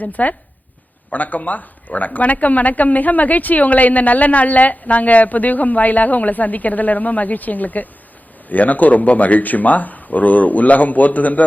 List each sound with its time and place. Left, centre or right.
0.0 s speech: left